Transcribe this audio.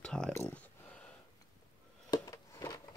Tiles.